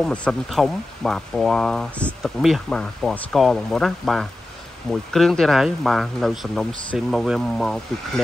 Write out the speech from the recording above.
ម៉ាស៊ីនធំបាទពណ៌ទឹកមាសបាទពណ៌ស្ករបងប្អូនណាបាទមួយគ្រឿងទៀតហើយបាទនៅសំណុំស៊ីនមកវាមកពីឃ្លាំង។